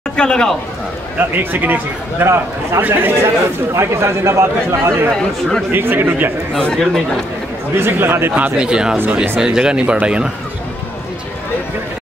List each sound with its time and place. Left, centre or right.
0.1 s speech: centre
1.4 s speech: right
2.2 s a man's voice: right
2.8 s speech: right
3.7 s a man's voice: right
5.7 s speech: right
6.6 s a man's voice: centre
7.7 s speech: right
8.5 s speech: centre